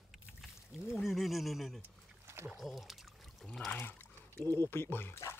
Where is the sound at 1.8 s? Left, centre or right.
Right.